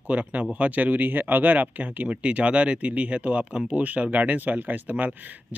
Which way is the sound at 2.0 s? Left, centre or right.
Right.